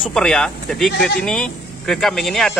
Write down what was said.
Super ya. Jadi grade ini, grade kambing ini ada.